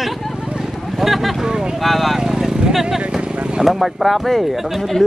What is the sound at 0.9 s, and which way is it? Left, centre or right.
Vehicle, centre.